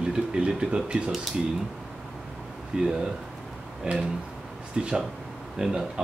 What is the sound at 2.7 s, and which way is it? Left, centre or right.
Speech, centre.